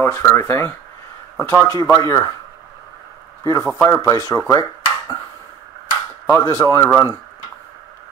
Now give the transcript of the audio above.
Notes for everything. I'll talk to you about your beautiful fireplace real quick. Oh, this will only run.